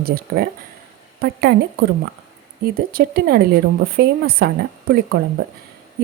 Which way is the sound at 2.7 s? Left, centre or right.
Right.